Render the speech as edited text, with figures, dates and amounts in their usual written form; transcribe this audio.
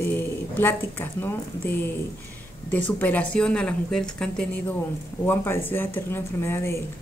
Pláticas, ¿no? De superación a las mujeres que han tenido o han padecido esa terrible enfermedad del